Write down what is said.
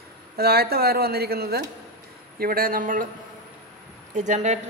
അത് ആദ്യത്തെ വയർ വന്നിരിക്കുന്നത് ഇവിടെ നമ്മൾ ഈ ജനറേറ്റർ.